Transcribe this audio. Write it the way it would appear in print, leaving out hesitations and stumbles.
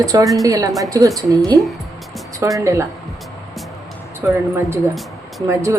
చూడండి, ఇలా మజ్జిగ వచ్చినాయి. చూడండి, ఇలా చూడండి మజ్జిగ. మజ్జిగ.